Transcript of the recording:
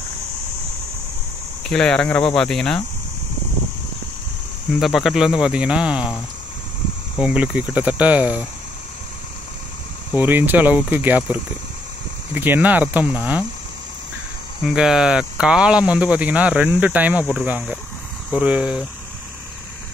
கீழே இறங்குறப்ப பார்த்தீங்கன்னா இந்த பக்கத்துலேருந்து பார்த்தீங்கன்னா உங்களுக்கு கிட்டத்தட்ட 1 இன்ச்சு அளவுக்கு கேப் இருக்குது. இதுக்கு என்ன அர்த்தம்னா, இங்கே காலம் வந்து பார்த்திங்கன்னா 2 டைமாக போட்டிருக்காங்க. ஒரு